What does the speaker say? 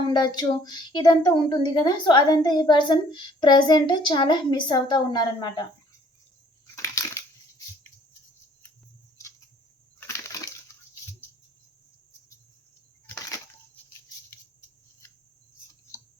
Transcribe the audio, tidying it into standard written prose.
ఉండొచ్చు, ఇదంతా ఉంటుంది కదా. సో అదంతా ఈ పర్సన్ ప్రజెంట్ చాలా మిస్ అవుతూ ఉన్నారనమాట.